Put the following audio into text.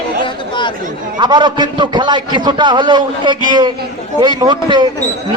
আবারও কিন্তু খেলায় কিছুটা হলেও এগিয়ে এই মুহূর্তে।